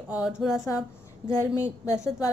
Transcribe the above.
और थोड़ा सा घर में बरसात वाला।